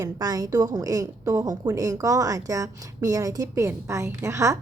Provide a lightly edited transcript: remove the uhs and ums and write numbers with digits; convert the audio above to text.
ยนไปตัวของคุณเองก็อาจจะมีอะไรที่เปลี่ยนไปนะคะ